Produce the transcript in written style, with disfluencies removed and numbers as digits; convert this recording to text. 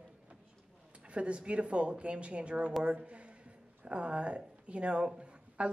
For this beautiful Game Changer Award. You know, I